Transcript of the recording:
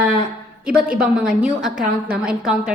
Iba't ibang mga new account na ma-encounter.